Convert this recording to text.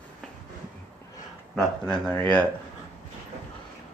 Nothing in there yet.